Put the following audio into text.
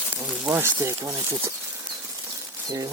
Ось бачите, як вони тут.